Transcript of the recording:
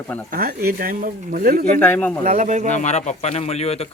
પણ હતા. હા, એ ટાઈમમાં મળેલું તમને? એ ટાઈમમાં મળેલું. લાલાભાઈ ના, મારા પપ્પાને મળ્યું હોય તો.